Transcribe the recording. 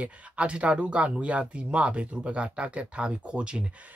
အာတီတာတို့ကနွေရာသီမှပဲသူတို့ဘက်က target ထားပြီးခေါ်ခြင်းတယ်။